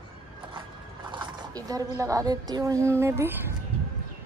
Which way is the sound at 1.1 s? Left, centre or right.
Centre.